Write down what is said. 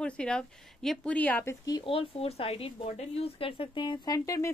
और सिर्फ ये पूरी आप इसकी all four sided border use कर सकते हैं। सेंटर में।